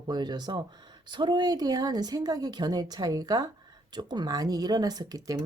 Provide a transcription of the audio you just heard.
보여져서 서로에 대한 생각의 견해 차이가 조금 많이 일어났었기 때문에.